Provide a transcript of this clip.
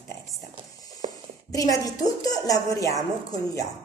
Testa. Prima di tutto lavoriamo con gli occhi.